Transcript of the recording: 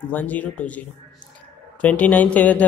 1020। 29 है।